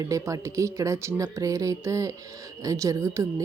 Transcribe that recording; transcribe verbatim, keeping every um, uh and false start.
Birthday పార్టీకి. ఇక్కడ చిన్న ప్రేయర్ అయితే జరుగుతుంది.